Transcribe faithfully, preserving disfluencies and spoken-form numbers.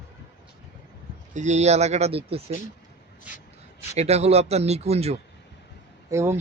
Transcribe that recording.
এই যে এই এলাকাটা দেখতেছেন, এটা হলো আপনার নিকুঞ্জ এবং।